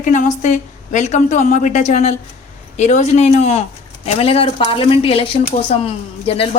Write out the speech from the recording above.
నమస్తే, welcome to అమ్మ బిడ్డ ఛానల్. ఈరోజు నేను ఎమ్మెల్యే గారు పార్లమెంట్ ఎలక్షన్ కోసం జనరల్.